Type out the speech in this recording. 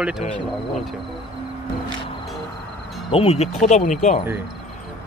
퀄리티 훨씬 나은 것 같아요. 너무 이게 크다 보니까. 네.